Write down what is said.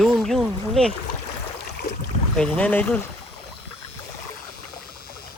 Yun, huli. Pwede na yun, idol.